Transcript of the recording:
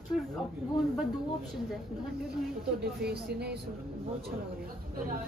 फिर वो बस दो ऑप्शंस है घर पे भी। तो फेस ही नहीं, बहुत अच्छा लग रहा है।